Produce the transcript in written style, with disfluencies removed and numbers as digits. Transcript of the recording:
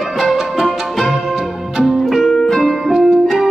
(no speech)